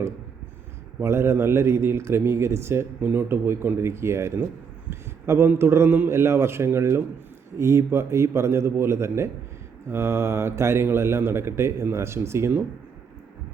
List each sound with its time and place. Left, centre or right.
1.0 s a man's voice: right
4.9 s a sound: right
5.5 s a man's voice: right